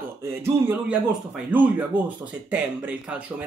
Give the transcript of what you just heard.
Giugno, luglio, agosto, fai luglio, agosto, settembre il calcio.